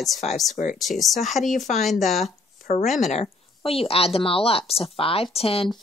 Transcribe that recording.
It's 5 square root 2. So how do you find the perimeter? Well, you add them all up. So 5, 10,